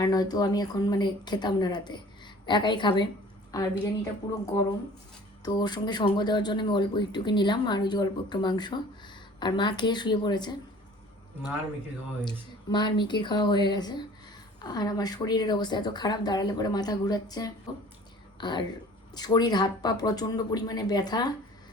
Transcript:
আর নয়তো আমি এখন মানে খেতাম না রাতে, একাই খাবে। আর বিরিয়ানিটা পুরো গরম, তো ওর সঙ্গে সঙ্গ দেওয়ার জন্য আমি অল্প একটুকু নিলাম, আর ওই যে অল্প একটু মাংস। আর মা খেয়ে শুয়ে পড়েছে। মা আর মিকির খাওয়া হয়ে গেছে। মা আর মিকির খাওয়া হয়ে গেছে। আর আমার শরীরের অবস্থা এত খারাপ, দাঁড়ালে পরে মাথা ঘুরাচ্ছে, আর শরীর হাত পা প্রচণ্ড পরিমাণে ব্যথা।